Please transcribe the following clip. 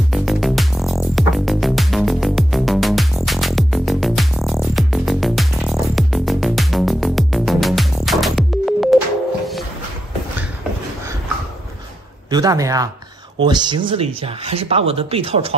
刘大美啊，我寻思了一下，还是把我的被套床。